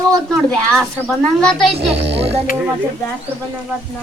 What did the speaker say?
ಹೋತ್ ನೋಡಿ, ಬ್ಯಾಸ್ರ ಬಂದಂಗಾತೈತಿ. ಹೌದಲ್ಲಿ, ಮತ್ತೆ ಬ್ಯಾಸ್ರ ಬಂದಂಗ.